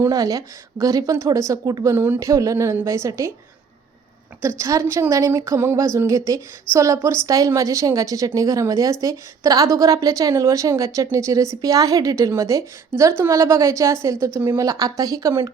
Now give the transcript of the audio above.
आल्या. घरी पण थोडंसं कूट बनवून ठेवलं नणंदबाईसाठी. तर छान शेंगदाणे मी खमंग भाजून घेते. सोलापूर स्टाईल माझी शेंगाची चटणी घरामध्ये असते. तर अगोदर आपल्या चॅनलवर शेंगाची चटणीची रेसिपी आहे डिटेलमध्ये. जर तुम्हाला बघायची असेल तर तुम्ही मला आताही कमेंट.